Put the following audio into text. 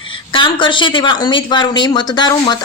કામ કરશે તેવા ઉમેદવારોને મતદારો મત.